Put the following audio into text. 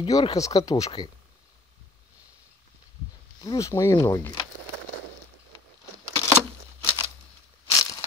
Ведерко с катушкой. Плюс мои ноги.